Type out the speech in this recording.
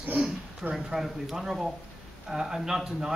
who are incredibly vulnerable. I'm not denying.